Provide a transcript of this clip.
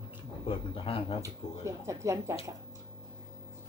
เปิดเป็นตาห้างครับประตู เสียงสะเทือนใจค่ะ